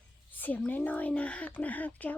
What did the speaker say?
เสียมน้อยๆ น่าฮักน่าฮักเจ้า